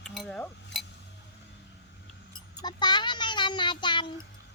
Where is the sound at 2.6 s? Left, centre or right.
Centre.